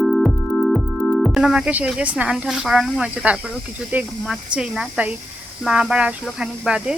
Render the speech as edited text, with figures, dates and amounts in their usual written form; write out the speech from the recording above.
আমাকে সেই যে স্নান টান করানো হয়েছে, তারপরেও কিছুতেই ঘুমাচ্ছেই না, তাই মা আবার আসলো খানিক বাদে।